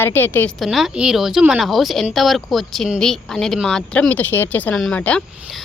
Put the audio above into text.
Clarity అయితే ఇస్తున్నా. ఈరోజు మన హౌస్ ఎంతవరకు వచ్చింది అనేది మాత్రం మీతో షేర్ చేశాను అనమాట.